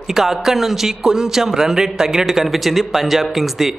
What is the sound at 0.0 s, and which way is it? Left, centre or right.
A man's voice, centre.